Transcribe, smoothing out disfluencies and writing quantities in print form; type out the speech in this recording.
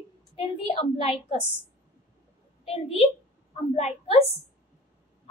Till the umbilicus. Till the umbilicus.